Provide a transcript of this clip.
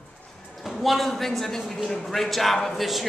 One of the things I think we did a great job of this year.